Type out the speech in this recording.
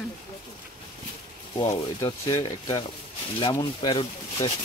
Wow, এটা হচ্ছে একটা lemon parrot.